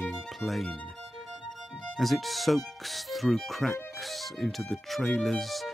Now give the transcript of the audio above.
Plain as it soaks through cracks into the trailers.